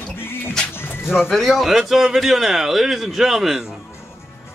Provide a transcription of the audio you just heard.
Is it on video? It's on video now, ladies and gentlemen.